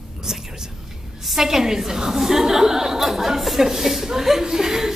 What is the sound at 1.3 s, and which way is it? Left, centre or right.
A woman's voice, centre.